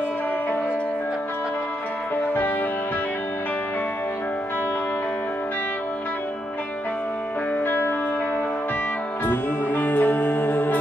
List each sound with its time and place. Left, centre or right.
7.6 s music: left
9.2 s music: left